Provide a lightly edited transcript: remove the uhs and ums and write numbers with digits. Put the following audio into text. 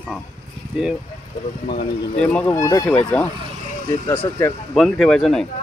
हां, ते परत मग आणि ते मग उघडं ठेवायचं, हां. ते तसंच त्या बंद ठेवायचं नाही.